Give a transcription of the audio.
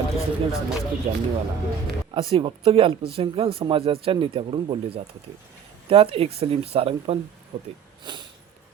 अल्पसंख्याक समाज को जानने वाला, असे वक्तव्य अल्पसंख्याक समाजाच्या नेत्याकडून बोलले जात होते. त्यात एक सलीम सारंग पण होते.